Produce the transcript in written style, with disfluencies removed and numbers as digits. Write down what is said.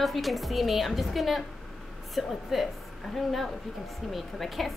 If you can see me, I'm just gonna sit like this. I don't know if you can see me because I can't.